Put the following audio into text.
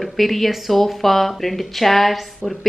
ஒரு பெரிய sofa, 2 chairs, ஒரு